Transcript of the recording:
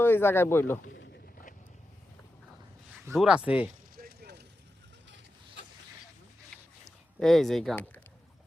ওই জায়গায় বইলো, দূর আছে। এই যে গ্রাম।